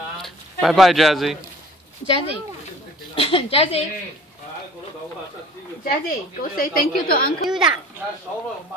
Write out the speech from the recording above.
Bye bye, Jazzy. Jazzy. Jazzy. Jazzy, go say thank you to Uncle. Do that.